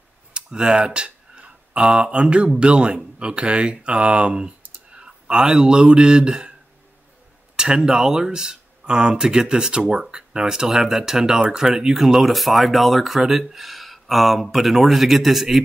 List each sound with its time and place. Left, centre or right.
0.3 s speech: centre
7.5 s speech: centre